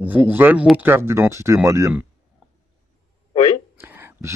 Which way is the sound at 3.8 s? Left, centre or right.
Centre.